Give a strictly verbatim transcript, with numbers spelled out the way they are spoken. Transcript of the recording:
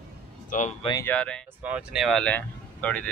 तो अब वहीं जा रहे हैं, बस पहुँचने वाले हैं थोड़ी देर।